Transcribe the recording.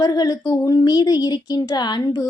அவர்களுக்கு உன் மீது இருக்கின்ற அன்பு.